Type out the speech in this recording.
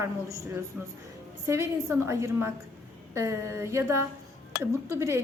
Oluşturuyorsunuz. Seven insanı ayırmak ya da mutlu bir